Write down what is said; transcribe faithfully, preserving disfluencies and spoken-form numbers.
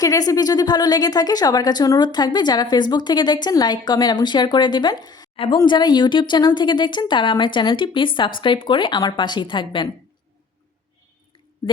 Recipe যদি ভালো লেগে থাকে, সবার কাছে অনুরোধ থাকবে, যারা ফেসবুক থেকে দেখছেন লাইক, কমেন্ট এবং শেয়ার করে দিবেন, এবং যারা ইউটিউব চ্যানেল থেকে দেখছেন তারা আমার চ্যানেলটি প্লিজ সাবস্ক্রাইব করে আমার পাশেই থাকবেন।